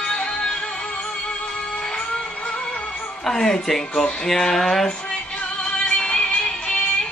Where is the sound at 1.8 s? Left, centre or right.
Left.